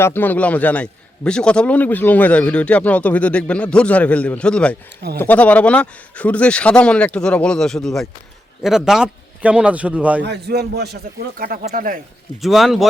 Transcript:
জাতমানগুলো আমরা জানাই। বেশি কথা বলে অনেক বেশি লং হয়ে যায় ভিডিওটি, আপনারা অত ভিডিও দেখবেন না, ধৈর্য ধরে ফেল দেবেন। সদুল ভাই, তো কথা বাড়াবো না। শুরুতে সাদা মানের একটা জোড়া বলা যায় সদুল ভাই, এটা দাঁত কেমন আছে সদুল ভাই? ভাই জুয়ান বয়স আছে, কোনো কাটা ফাটা নাই। জুয়ান।